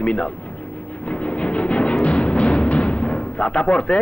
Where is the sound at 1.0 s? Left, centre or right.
Left.